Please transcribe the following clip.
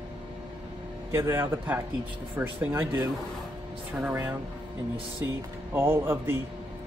Get it out of the package. The first thing I do is turn around and you see all of the